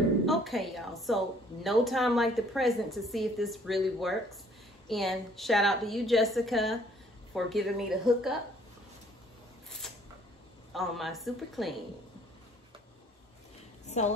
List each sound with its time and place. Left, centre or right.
0.2 s a woman's voice: centre
10.7 s a woman's voice: centre
13.8 s a sound: left